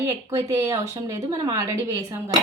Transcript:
ఎక్కువైతే అవసరం లేదు, మనం ఆల్రెడీ వేసాం కదా.